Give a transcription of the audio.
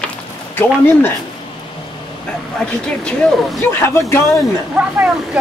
Go on in then. I could get killed. You have a gun! Raphael, go.